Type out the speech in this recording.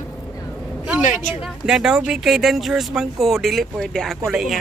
In nature. Na daw bi kay dangerous man ko, dili pwede ako lang.